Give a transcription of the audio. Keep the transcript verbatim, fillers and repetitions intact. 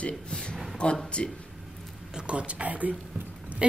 こっち、こっち、早くよ。